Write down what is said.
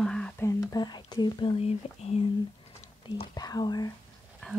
Happen, but I do believe in the power.